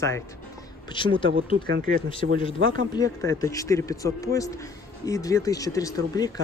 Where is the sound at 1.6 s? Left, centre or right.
Right.